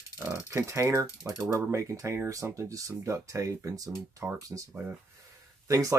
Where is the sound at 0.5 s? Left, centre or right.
Right.